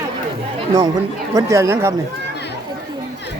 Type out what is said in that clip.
น้องเพิ่นแจกหยังครับนี่